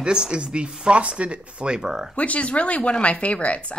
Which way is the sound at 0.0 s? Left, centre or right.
Right.